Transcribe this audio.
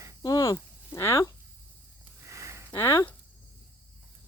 เอา เอา